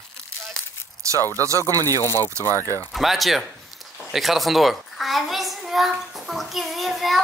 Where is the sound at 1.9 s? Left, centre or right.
Left.